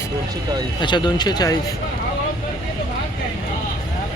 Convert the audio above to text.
240. अच्छा, 240.